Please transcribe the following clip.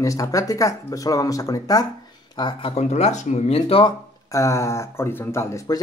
En esta práctica solo vamos a conectar, a controlar su movimiento horizontal. Después.